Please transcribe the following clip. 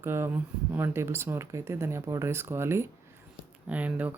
ఒక 1 table spoon వరకు అయితే ధనియా పౌడర్ వేసుకోవాలి. అండ్ ఒక